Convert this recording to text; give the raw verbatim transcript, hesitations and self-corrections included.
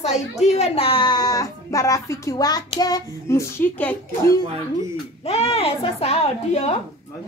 Saidiwe na marafiki wake, mshike ki eh, sasa hao ndio.